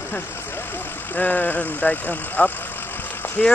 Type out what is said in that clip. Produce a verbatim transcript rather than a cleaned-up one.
And I come up here.